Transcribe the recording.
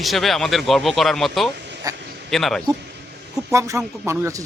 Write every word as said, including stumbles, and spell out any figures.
হিসেবে আমাদের গর্ব করার মতো এনারাই। খুব খুব কম সংখ্যক মানুষ আছে।